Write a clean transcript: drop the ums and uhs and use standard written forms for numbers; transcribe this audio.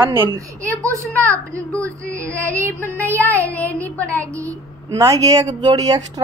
ये बुसना अपनी दूसरी ले रही, मन्ने या लेनी पड़ेगी। ना, ये एक जोड़ी एक्स्ट्रा।